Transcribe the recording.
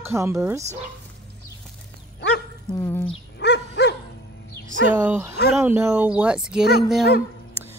Cucumbers. So I don't know what's getting them.